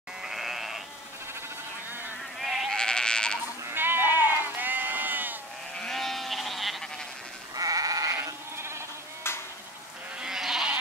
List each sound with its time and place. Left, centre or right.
0.2 s sheep: centre
2.3 s sheep: centre
2.7 s sheep: centre
3.7 s sheep: right
4.0 s sheep: left
4.6 s sheep: right
5.8 s sheep: centre
7.5 s sheep: right
10.2 s goat: centre